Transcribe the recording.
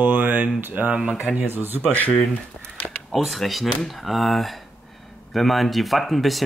Und man kann hier so super schön ausrechnen, wenn man die Watt ein bisschen